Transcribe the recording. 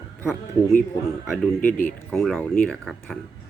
พระภูมิพลอดุลยเดชของเรานี่แหละครับท่าน